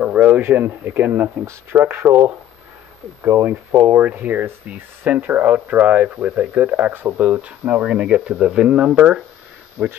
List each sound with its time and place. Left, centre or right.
0.0 s a sound: right
0.4 s speech: right
1.4 s speech: right
1.8 s speech: right
3.3 s speech: right; by 9.2 s centre
9.8 s speech: right